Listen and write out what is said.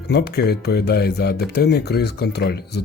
Кнопки відповідають за адаптивний круїз-контроль з.